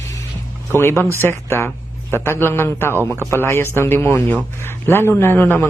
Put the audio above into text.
Kung ibang sekta, tatag lang ng tao makapalayas ng demonyo, lalo-lalo na.